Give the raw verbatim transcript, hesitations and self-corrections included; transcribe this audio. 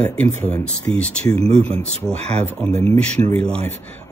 Influence these two movements will have on the missionary life.